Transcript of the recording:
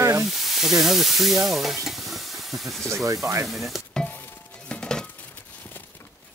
Okay, another 3 hours. It's just like 5 minutes.